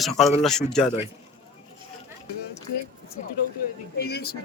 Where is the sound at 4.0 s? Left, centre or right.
Left.